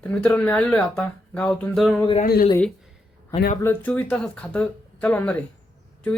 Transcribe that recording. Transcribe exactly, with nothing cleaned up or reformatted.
तर मित्रांनो, मी आलेलो आहे आता गावातून, दळण वगैरे आणलेलं आहे आणि आपलं चोवीस तासात खातं चालू होणार आहे. चोवीस.